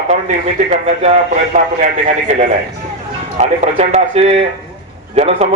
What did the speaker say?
वातावरण निर्मिती करण्याचा प्रयत्न आपण या ठिकाणी केलेला आहे आणि प्रचंड असे जनसमुदाय.